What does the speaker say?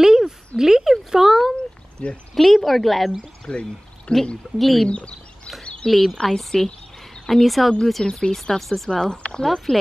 Glebe Farm? Yeah. Glebe or Glebe? Glebe. Glebe. Glebe, I see. And you sell gluten-free stuffs as well. Lovely.